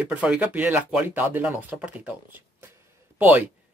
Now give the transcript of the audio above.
Per farvi capire la qualità della nostra partita oggi. Poi.